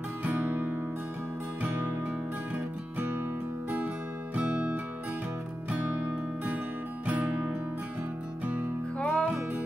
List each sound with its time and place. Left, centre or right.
0.2 s music: right
4.4 s music: right
7.1 s music: right
8.9 s music: left